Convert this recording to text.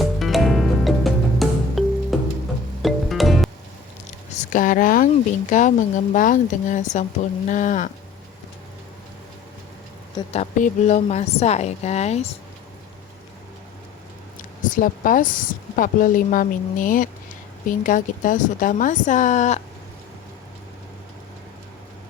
Sekarang bingka mengembang dengan sempurna. Tetapi belum masak ya guys. Selepas 45 minit, bingka kita sudah masak.